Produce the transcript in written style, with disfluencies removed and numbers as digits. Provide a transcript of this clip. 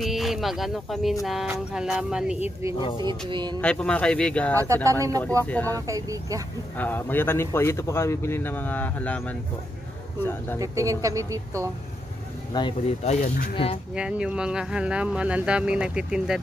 Mag-ano kami ng halaman ni Edwin. Yan si Edwin. Hi po mga kaibigan. Magtatanim na po ako mga kaibigan. Magtatanim po. Dito po kami bibili ng mga halaman po. Titingin kami dito. Ang dami po dito. Ayan. Yan yung mga halaman. Ang daming nagtitinda.